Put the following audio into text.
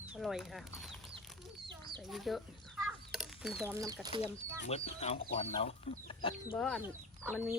อร่อยค่ะ ใส่เยอะๆ มันหอมน้ำกระเทียม หมดเอาก่อนเอา บ่อันมันมี